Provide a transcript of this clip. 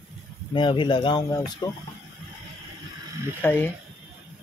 मैं अभी लगाऊंगा उसको, दिखाइए।